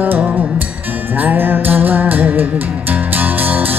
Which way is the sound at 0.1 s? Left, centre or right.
Right.